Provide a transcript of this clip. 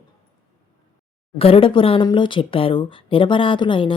గరుడ పురాణంలో చెప్పారు. నిరపరాధులైన.